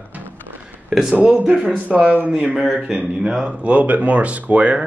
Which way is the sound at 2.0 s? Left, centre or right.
Right.